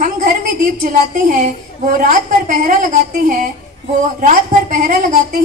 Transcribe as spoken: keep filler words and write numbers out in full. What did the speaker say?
हम घर में दीप जलाते हैं, वो रात भर पहरा लगाते हैं, वो रात भर पहरा लगाते।